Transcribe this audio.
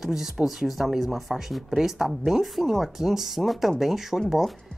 Dispositivos da mesma faixa de preço, tá bem fininho aqui em cima também, show de bola.